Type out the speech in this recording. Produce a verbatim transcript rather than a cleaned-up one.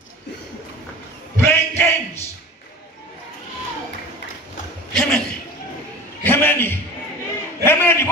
Playing games. Amen. Amen. Amen.